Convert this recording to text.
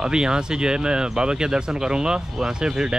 अभी यहाँ से जो है मैं बाबा के दर्शन करूँगा, वहाँ से फिर।